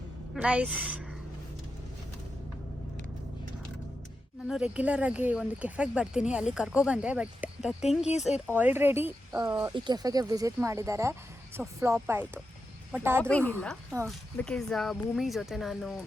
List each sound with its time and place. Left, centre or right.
0.3 s speech: centre
4.4 s speech: centre
7.8 s speech: left
8.5 s speech: centre